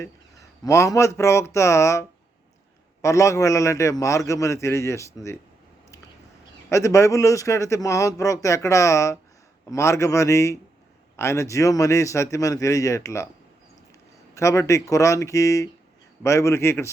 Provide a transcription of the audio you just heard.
మొహమ్మద్ ప్రవక్త పరలోకం వెళ్ళాలంటే మార్గం అని తెలియజేస్తుంది. అయితే బైబిల్లో చూసుకున్నట్టయితే మహమ్మద్ ప్రవక్త ఎక్కడ మార్గమని, ఆయన జీవమని, సత్యమని తెలియజేయట్లా. కాబట్టి ఖురాన్కి బైబిల్కి ఇక్కడ.